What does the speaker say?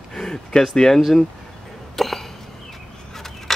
To catch the engine.